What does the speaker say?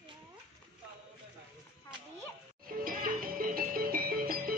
Tadi.